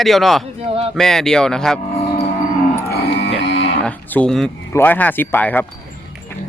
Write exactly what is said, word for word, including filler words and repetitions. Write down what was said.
เดียวเนาะ แม่เดียวนะครับ เนี่ยอ่ะสูงร้อยห้าสิบปลายครับ